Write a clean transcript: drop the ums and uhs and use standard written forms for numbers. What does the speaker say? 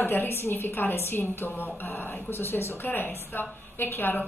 A risignificare il sintomo, in questo senso che resta, è chiaro.